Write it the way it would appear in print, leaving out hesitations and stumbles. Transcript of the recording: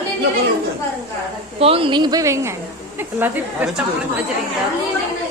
போங்க, நீங்க போய் வைங்க. எல்லாத்தையும் வச்சுட்டீங்களா?